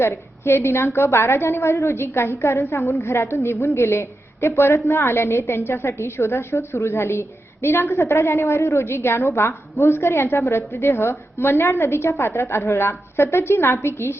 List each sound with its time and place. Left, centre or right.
0.0 s a woman's voice: left